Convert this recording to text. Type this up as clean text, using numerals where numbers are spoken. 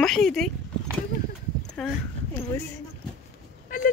حيدي. ها بوسي.